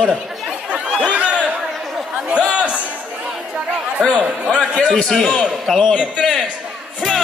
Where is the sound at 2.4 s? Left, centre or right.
Right.